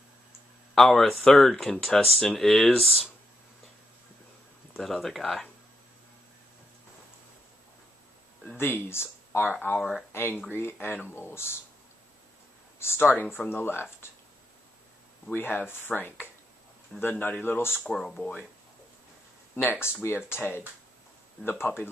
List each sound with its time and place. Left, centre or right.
0.7 s speech: centre
4.7 s speech: centre
8.5 s speech: left
9.8 s speech: centre
10.1 s speech: left
12.7 s speech: left
15.3 s speech: left
17.8 s speech: centre
19.5 s speech: left